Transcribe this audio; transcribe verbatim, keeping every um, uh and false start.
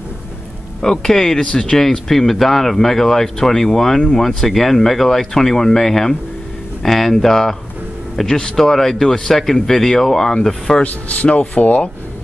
Okay, this is James P. Madonna of Mega Life twenty-one. Once again, Mega Life twenty-one Mayhem. And uh, I just thought I'd do a second video on the first snowfall.